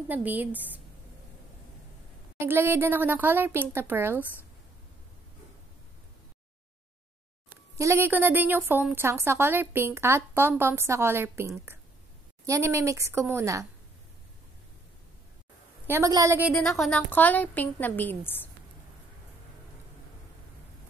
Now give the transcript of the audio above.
Na beads. Naglagay din ako ng color pink na pearls. Nilagay ko na din yung foam chunks na color pink at pom-poms na color pink. Yan, imimix ko muna. Yan, maglalagay din ako ng color pink na beads.